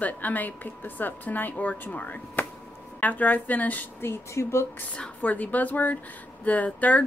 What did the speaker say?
But I may pick this up tonight or tomorrow. After I finish the two books for the Buzzword, the third